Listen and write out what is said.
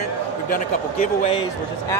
We've done a couple giveaways. We're just